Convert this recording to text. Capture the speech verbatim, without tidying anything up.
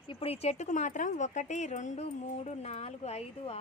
ఇప్పుడు ఈ చెట్టుకు మాత్రం ఒకటి రెండు మూడు నాలుగు ఐదు.